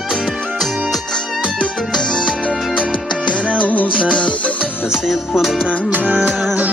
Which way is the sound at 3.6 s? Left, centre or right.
Left.